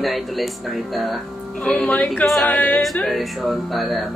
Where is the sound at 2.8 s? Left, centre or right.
Centre.